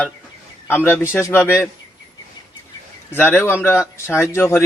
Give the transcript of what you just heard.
আর আমরা বিশেষভাবে যারেও আমরা সাহায্য করি।